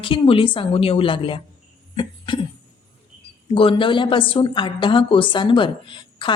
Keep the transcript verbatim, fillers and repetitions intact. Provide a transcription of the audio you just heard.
आणखीन मुली सांगून येऊ लागल्या. गोंदवल्यापासून आठ दहा कोसांवर.